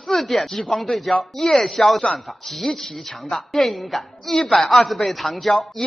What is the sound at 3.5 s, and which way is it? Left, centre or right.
A woman's voice, centre.